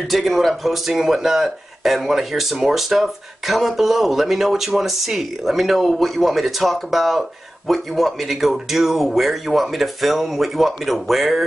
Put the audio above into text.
You're digging what I'm posting and whatnot and want to hear some more stuff, comment below. Let me know what you want to see. Let me know what you want me to talk about, what you want me to go do, where you want me to film, what you want me to wear.